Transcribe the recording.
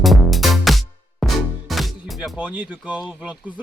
Nie jesteśmy w Japonii, tylko w Lądku.